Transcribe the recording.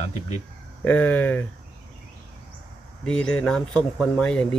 30 ลิตร เออ ดีเลยน้ำส้มควันไม้อย่างดี